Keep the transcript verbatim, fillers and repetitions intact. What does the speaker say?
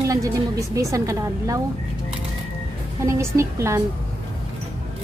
Lang jud nimo bisbisan kada adlaw. Kaning snake plant.